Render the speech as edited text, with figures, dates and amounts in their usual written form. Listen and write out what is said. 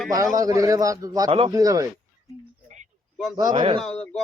વારંવાર ઘડી ઘડી વાત હલો. નહીં કરવાની. બરાબર.